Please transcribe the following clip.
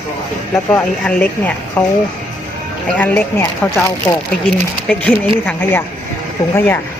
แล้วก็ไอ้อันเล็กเนี่ยเขาจะเอากอกไปกินไอ้นี่ถังขยะถุงขยะ